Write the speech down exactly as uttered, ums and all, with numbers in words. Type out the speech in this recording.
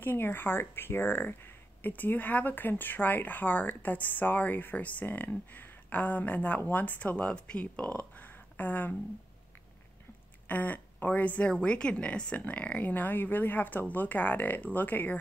Making your heart pure. Do you have a contrite heart that's sorry for sin, um, and that wants to love people? Um, and, or is there wickedness in there? You know, you really have to look at it, look at your